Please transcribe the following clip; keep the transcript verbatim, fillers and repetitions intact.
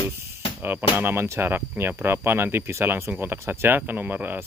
Terus eh, penanaman jaraknya berapa, nanti bisa langsung kontak saja ke nomor eh,